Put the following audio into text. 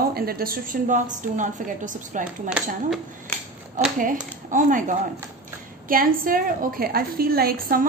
In the description box. Do not forget to subscribe to my channel. Okay, oh my god. Cancer, okay, I feel like someone